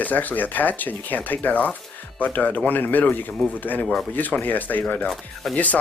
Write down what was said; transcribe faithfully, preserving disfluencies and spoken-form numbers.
It's actually attached and you can't take that off. But uh, the one in the middle, you can move it to anywhere. But this one here stays right down. On this side,